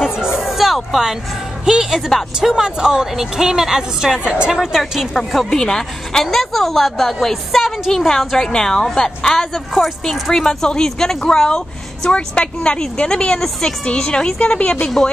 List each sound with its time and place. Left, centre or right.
0.0 s a sound: centre
1.7 s a woman's voice: centre
4.6 s a woman's voice: centre
9.5 s a woman's voice: centre; by 14.9 s left